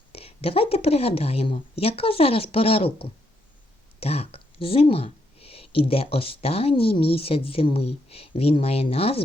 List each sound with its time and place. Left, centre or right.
0.1 s speech: left